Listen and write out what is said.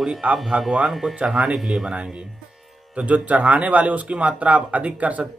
आप भगवान को चढ़ाने के लिए बनाएंगे। तो जो चढ़ाने वाले उसकी मात्रा आप अधिक कर सकते।